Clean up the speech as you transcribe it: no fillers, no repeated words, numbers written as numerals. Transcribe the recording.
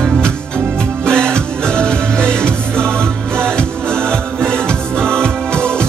Let love start, let love start.